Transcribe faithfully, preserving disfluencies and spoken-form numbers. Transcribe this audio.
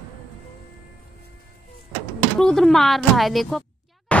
रुद्र मार रहा है देखो।